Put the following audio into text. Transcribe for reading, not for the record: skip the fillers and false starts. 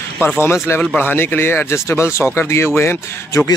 Performance level बढ़ाने के लिए एडजस्टेबल सॉकर दिए हुए हैं, जो कि।